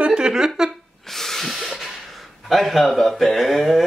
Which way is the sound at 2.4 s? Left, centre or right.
Centre.